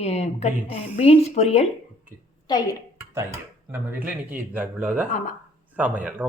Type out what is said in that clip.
Beans பொரியல், தயிர். தயிர். நம்ம வீட்டில் இன்னைக்கு இதுதான், இவ்வளோதான் சமையல்.